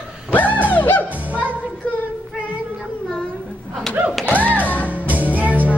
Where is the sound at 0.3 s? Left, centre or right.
Left.